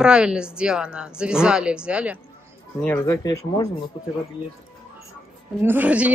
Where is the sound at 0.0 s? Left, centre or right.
Centre.